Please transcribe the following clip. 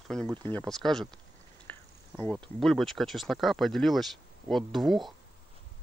Кто-нибудь мне подскажет. Вот. Бульбочка чеснока поделилась от двух.